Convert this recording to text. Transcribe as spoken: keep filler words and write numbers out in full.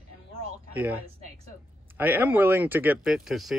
And we're all kind of Yeah. by the snake. So I am willing to get bit to save.